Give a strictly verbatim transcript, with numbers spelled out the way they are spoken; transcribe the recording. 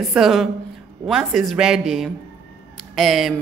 So once it's ready, um.